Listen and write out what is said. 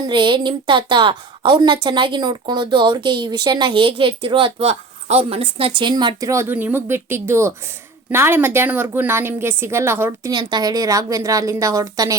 ಅಂದರೆ ನಿಮ್ಮ ತಾತ ಅವ್ರನ್ನ ಚೆನ್ನಾಗಿ ನೋಡ್ಕೊಳೋದು, ಅವ್ರಿಗೆ ಈ ವಿಷಯನ ಹೇಗೆ ಹೇಳ್ತಿರೋ ಅಥವಾ ಅವ್ರ ಮನಸ್ಸನ್ನ ಚೇಂಜ್ ಮಾಡ್ತಿರೋ ಅದು ನಿಮಗೆ ಬಿಟ್ಟಿದ್ದು. ನಾಳೆ ಮಧ್ಯಾಹ್ನವರೆಗೂ ನಾನು ನಿಮಗೆ ಸಿಗಲ್ಲ, ಹೊರಡ್ತೀನಿ ಅಂತ ಹೇಳಿ ರಾಘವೇಂದ್ರ ಅಲ್ಲಿಂದ ಹೊರಡ್ತಾನೆ.